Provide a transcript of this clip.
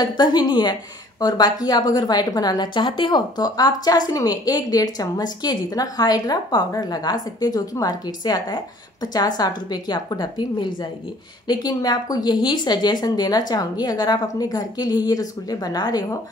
लगता भी नहीं है। और बाकी आप अगर वाइट बनाना चाहते हो तो आप चाशनी में 1-1.5 चम्मच के जितना हाइड्रा पाउडर लगा सकते हो, जो कि मार्केट से आता है, 50-60 रुपए की आपको डब्बी मिल जाएगी। लेकिन मैं आपको यही सजेशन देना चाहूंगी, अगर आप अपने घर के लिए ये रसगुल्ले बना रहे हो।